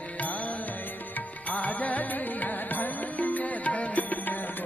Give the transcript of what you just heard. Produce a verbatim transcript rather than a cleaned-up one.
आए, आज दिन धन्य धन्य।